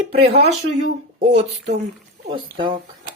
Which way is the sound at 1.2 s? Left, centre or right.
Right.